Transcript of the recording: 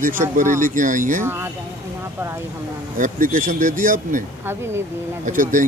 अधीक्षक बरेली के आई हैं। हाँ, यहाँ पर आई हम। एप्लीकेशन दे दी आपने? अभी नहीं दी। अच्छा, देंगे।